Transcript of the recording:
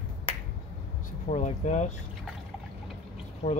So pour like that. Pour.